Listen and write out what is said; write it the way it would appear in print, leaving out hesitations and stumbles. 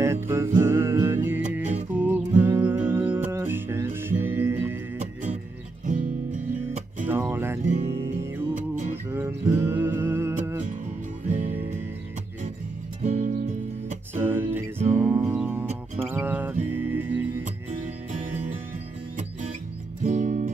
Être venu pour me chercher dans la nuit où je me trouvais, seul désemparé.